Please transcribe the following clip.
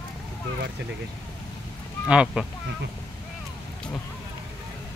दो बार चले गए। आप।